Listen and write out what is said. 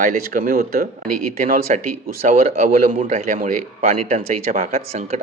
Mileage कमी होतं आणि इथेनॉलसाठी उसावर अवलंबून राहिल्यामुळे पाणी टंचाईच्या भागात संकट.